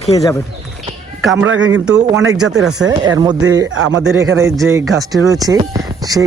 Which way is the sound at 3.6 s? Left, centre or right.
Right.